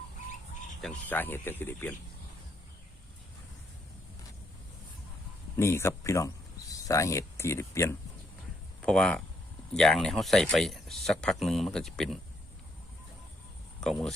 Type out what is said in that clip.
จังสาเหตุจังสิได้เปลี่ยน นี่ครับพี่น้องสาเหตุที่ได้เปลี่ยน เพราะว่ายางเนี่ยเขาใส่ไปสักพักหนึ่งมันก็จะเป็น กองมือ